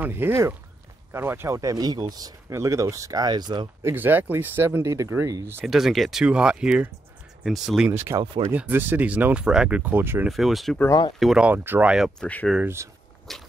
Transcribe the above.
Down here. Gotta watch out with them Eagles. Man, look at those skies though. Exactly 70 degrees. It doesn't get too hot here in Salinas, California. This city's known for agriculture, and if it was super hot, it would all dry up for sure.